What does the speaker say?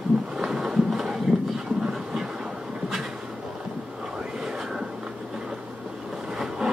Oh yeah.